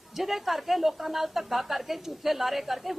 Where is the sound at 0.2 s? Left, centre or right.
Centre.